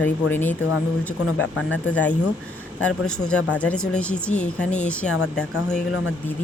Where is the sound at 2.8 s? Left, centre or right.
Centre.